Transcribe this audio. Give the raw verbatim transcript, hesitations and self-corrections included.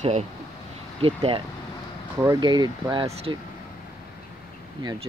To get that corrugated plastic, you know, just.